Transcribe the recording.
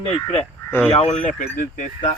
ఇక్కడే ఈ ఆవులనే పెద్ద చేస్తా.